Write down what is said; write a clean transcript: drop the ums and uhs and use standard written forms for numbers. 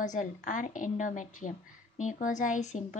Or endometrium. Mucosa is simple.